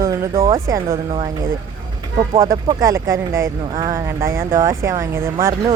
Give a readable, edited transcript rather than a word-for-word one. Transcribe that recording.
തോന്നുന്നു, ദോശയാണ് തോന്നുന്നു വാങ്ങിയത്. ഇപ്പോൾ പുതപ്പൊക്കെ അലക്കാനുണ്ടായിരുന്നു. ആ കണ്ട, ഞാൻ ദോശയാണ് വാങ്ങിയത്, മറന്നു.